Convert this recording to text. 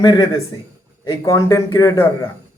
মেরে দিয়েছে এই কন্টেন্ট ক্রিয়েটররা।